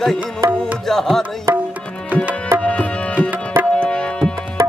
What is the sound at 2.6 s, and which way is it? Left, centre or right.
Tabla, left.